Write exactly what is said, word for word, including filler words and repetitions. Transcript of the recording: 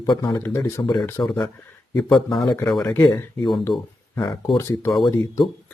ಇಪ್ಪತ್ನಾಲ್ಕರಿಂದ December ಎರಡು ಸಾವಿರದ ಇಪ್ಪತ್ನಾಲ್ಕರವರೆಗೆ ಈ ಒಂದು ಕೋರ್ಸ್ ಇತ್ತು, ಅವಧಿ ಇತ್ತು.